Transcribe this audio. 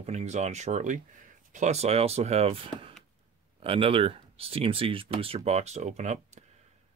Openings on shortly. Plus, I also have another Steam Siege booster box to open up.